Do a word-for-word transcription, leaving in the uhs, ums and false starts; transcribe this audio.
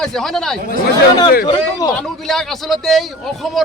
হৈছে, হয়নে নাই? এই মানুহবিলাক আচলতে অসমৰ।